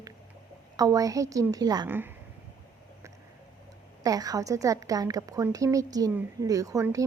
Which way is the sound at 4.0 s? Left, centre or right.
Centre.